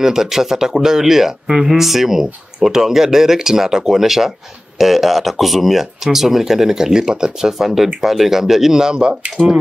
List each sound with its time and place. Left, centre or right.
0.0 s speech: centre
7.5 s speech: centre
9.4 s speech: left